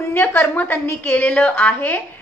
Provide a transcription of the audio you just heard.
पुण्यकर्म त्यांनी केलेलं आहे.